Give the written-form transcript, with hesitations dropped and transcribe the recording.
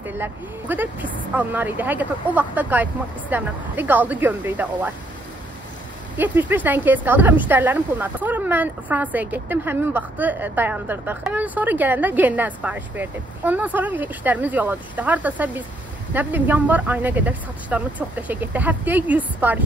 Dedilər. O qədər pis anlar idi. Həqiqətən o vaxta qayıtmaq istəmirəm. Qaldı gömrükdə onlar. 75 dənə keys qaldı və müştərilərin pulunu atdı. Sonra mən Fransaya getdim. Həmin vaxtı dayandırdıq. Həmin sonra gələndə yenidən sifariş verdim. Ondan sonra işlərimiz yola düşdü. Hardasa biz nə bilim yanvar ayına qədər satışlarımız çox qəşəng getdi. Həftəyə 100 sifariş.